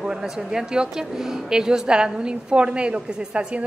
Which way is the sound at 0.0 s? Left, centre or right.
Centre.